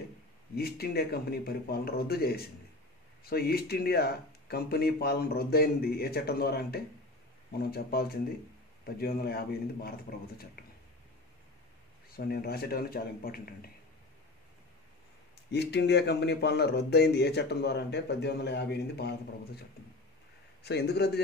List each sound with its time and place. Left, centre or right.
0.6 s speech: left
12.1 s speech: left
15.5 s speech: left
20.6 s speech: left